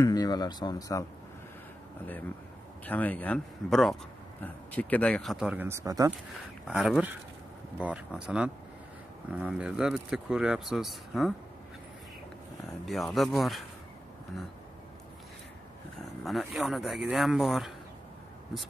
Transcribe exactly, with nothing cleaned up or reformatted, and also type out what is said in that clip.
Mevalar soni sal haligi kamaygan, biroq chekkadagi qatorga nisbatan baribir bor. Masalan, mana bu yerda bitta ko'ryapsiz, ha? Bu yoqda bor. Mana mana yonidagida ham bor.